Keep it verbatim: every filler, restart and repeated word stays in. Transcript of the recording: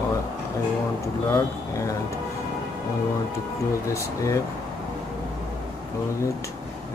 I want to log and I want to close this app, close it.